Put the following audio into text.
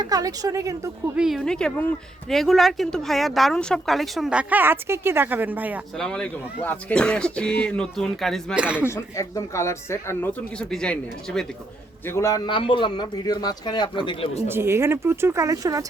কালেকশনে কিন্তু খুবই ইউনিক এবং রেগুলার কিন্তু ভাইয়া দারুণ সব কালেকশন দেখায়। আজকে কি দেখাবেন ভাইয়া? আসসালামু আলাইকুম আপু, আজকে নিয়ে আসছি নতুন কারিজমা কালেকশন, একদম কালার সেট আর নতুন কিছু ডিজাইন নিয়ে আসছি ব্যতিক্রম, যেগুলো আর নাম বললাম না, ভিডিওর মাঝখানে আপনারা দেখলে বুঝতে জি, এখানে প্রচুর কালেকশন আছে।